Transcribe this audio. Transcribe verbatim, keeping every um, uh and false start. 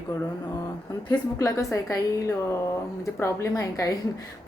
कडून. फेसबुकला कसं आहे, काही म्हणजे प्रॉब्लेम आहे काही.